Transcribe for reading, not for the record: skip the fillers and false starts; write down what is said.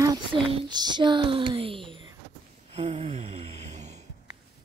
Shy.